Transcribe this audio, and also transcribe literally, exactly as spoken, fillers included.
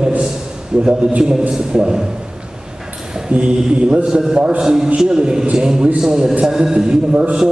Minutes with under two minutes to play. The Elizabeth varsity cheerleading team recently attended the Universal.